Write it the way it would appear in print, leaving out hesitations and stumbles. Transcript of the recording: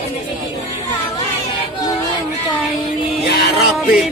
Ya Rabbi.